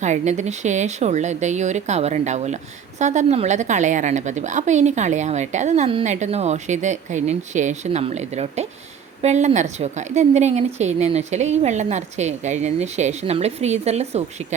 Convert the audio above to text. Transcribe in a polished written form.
കഴിഞ്ഞതിന് ശേഷമുള്ള ഇത് ഈ ഒരു കവർ ഉണ്ടാവുമല്ലോ, സാധാരണ നമ്മളത് കളയാറാണ് പതിവ്. അപ്പോൾ ഇനി കളയാൻ വേണ്ടിയിട്ട് അത് നന്നായിട്ടൊന്ന് വാഷ് ചെയ്ത് കഴിഞ്ഞതിന് ശേഷം നമ്മൾ ഇതിലോട്ട് വെള്ളം നിറച്ച് വെക്കുക. ഇതെന്തിനാ ഇങ്ങനെ ചെയ്യുന്നതെന്ന് വെച്ചാൽ ഈ വെള്ളം നിറച്ച് കഴിഞ്ഞതിന് ശേഷം നമ്മൾ ഫ്രീസറിൽ സൂക്ഷിക്കുക.